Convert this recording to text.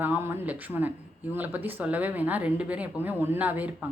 ராமன், லக்ஷ்மணன் இவங்களை பற்றி சொல்லவே வேணாம். ரெண்டு பேரும் எப்போவுமே ஒன்றாவே இருப்பாங்க.